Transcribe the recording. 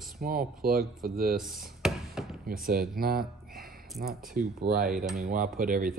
Small plug for this. Like I said, not too bright. I mean, why put everything?